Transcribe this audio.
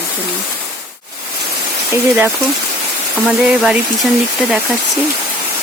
জন্য। এই যে দেখো, আমাদের বাড়ির পিছন দিকটা দেখাচ্ছি।